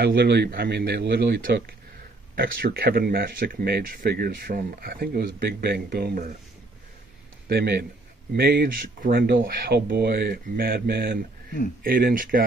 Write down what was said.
I mean, they literally took extra Kevin Matchstick Mage figures from, I think it was Big Bang Boomer. They made Mage, Grendel, Hellboy, Madman, 8-inch guy.